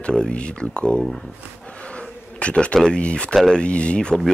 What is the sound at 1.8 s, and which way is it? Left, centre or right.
Bee, left.